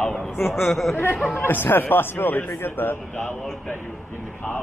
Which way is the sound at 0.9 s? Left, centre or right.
Left.